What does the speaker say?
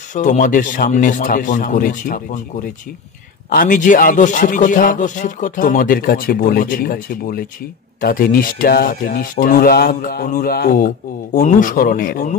তোমাদের সামনে স্থাপন করেছি, আমি যে আদর্শের কথা তোমাদের কাছে বলেছি, তাতে নিষ্ঠা, অনুরাগ ও অনুসরণের।